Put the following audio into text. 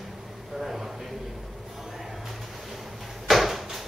เท่าไหร่วะไม่มี